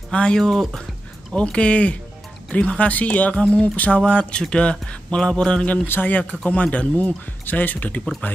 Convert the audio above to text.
Ayo. Oke. Terima kasih ya kamu pesawat sudah melaporkan saya ke komandanmu. Saya sudah diperbaiki.